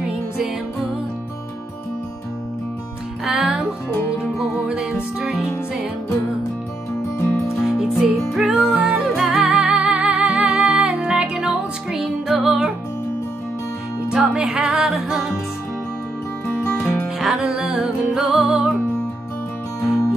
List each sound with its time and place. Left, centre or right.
3.3 s music: centre
8.0 s music: centre
14.1 s music: centre
17.2 s music: centre
19.8 s music: left